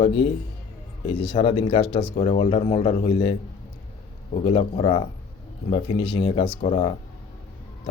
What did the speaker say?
এই যে সারাদিন কাজ টাজ করে, ওয়াল্ডার মল্ডার হইলে ওগুলা করা কিংবা ফিনিশিংয়ে কাজ করা।